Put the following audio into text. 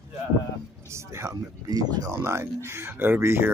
Stay on the beach all night. I gotta be here.